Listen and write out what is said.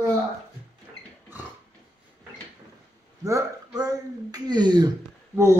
That.